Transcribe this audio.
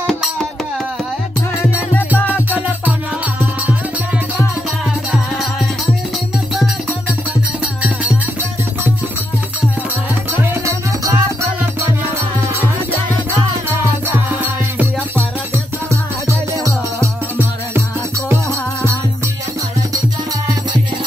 लगाए। थैले में पाकल पनवा जरदा लगाए। थैली में पाकल पनवा जरदा लगाए। थैले में पाकल पनवा जरदा लगाए। पिया परदेसवा गइले हो मरना कोहार।